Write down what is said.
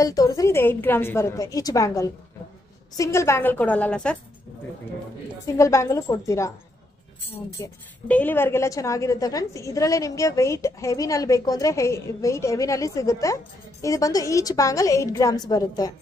ತೋರಿಸ್ರೆ ಇದು 8 ಗ್ರಾಮ್ಸ್ ಬರುತ್ತೆ each bangle. Single bangle ಕೊಡಲ್ಲ sir? Single bangle ಕೊಡ್ತೀರಾ? ಓಕೆ, ಡೈಲಿ ವೇರ್ಗೆಲ್ಲ ಚೆನ್ನಾಗಿರುತ್ತೆ ಫ್ರೆಂಡ್ಸ್. ಇದರಲ್ಲೇ ನಿಮಗೆ ವೆಯ್ಟ್ ಹೆವಿನಲ್ಲಿ ಬೇಕು ಅಂದರೆ ವೆಯ್ಟ್ ಹೆವಿನಲ್ಲಿ ಸಿಗುತ್ತೆ. ಇದು ಬಂದು each bangle 8 grams ಬರುತ್ತೆ.